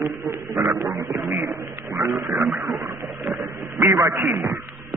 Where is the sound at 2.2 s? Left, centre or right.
Right.